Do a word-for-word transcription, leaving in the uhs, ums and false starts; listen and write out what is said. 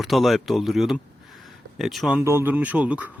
Ortalığa hep dolduruyordum. Evet, şu an doldurmuş olduk.